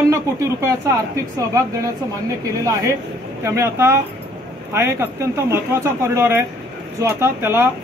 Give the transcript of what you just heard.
कोटी रुपयाचा आर्थिक सहभाग देण्याचं मान्य केलेलं आहे. त्यामुळे आता हा एक अत्यंत महत्त्वाचा कॉरिडॉर आहे जो आता त्याला.